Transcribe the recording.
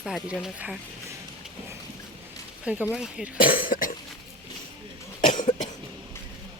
สาทอีกแล้วนะคะ เพิ่นกำลังเฮ็ดค่ะ